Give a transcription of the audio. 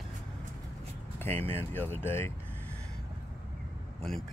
Came in the other day. Went and